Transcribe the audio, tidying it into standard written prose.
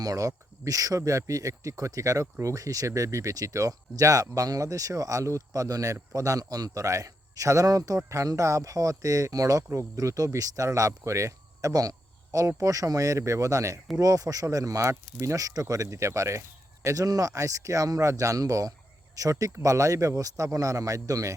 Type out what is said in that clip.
মড়ক বিশ্বব্যাপী একটি ক্ষতিকারক রোগ হিসেবে বিবেচিত, যা বাংলাদেশেও আলু উৎপাদনের প্রধান অন্তরায়। সাধারণত ঠান্ডা আবহাওয়াতে মড়ক রোগ দ্রুত বিস্তার লাভ করে এবং অল্প সময়ের ব্যবধানে পুরো ফসলের মাঠ বিনষ্ট করে দিতে পারে। এজন্য আজকে আমরা জানব সঠিক বালাই ব্যবস্থাপনার মাধ্যমে।